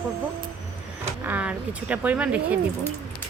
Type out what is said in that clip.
করব আর কিছুটা পরিমাণ রেখে দিব।